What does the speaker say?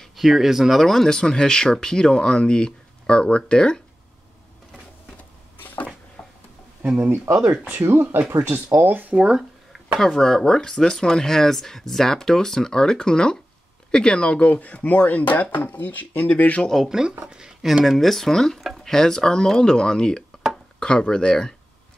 Here is another one. This one has Sharpedo on the artwork there. And then the other two, I purchased all four cover artworks. This one has Zapdos and Articuno. Again, I'll go more in depth in each individual opening. And then this one has Armaldo on the cover there.